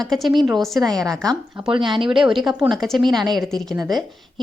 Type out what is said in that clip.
ഉണക്കച്ചെമ്മീൻ roast തയ്യാറാക്കാം. അപ്പോൾ ഞാനിവിടെ ഒരു കപ്പ് ഉണക്കച്ചെമ്മീനാണ് എടുത്തിരിക്കുന്നത്.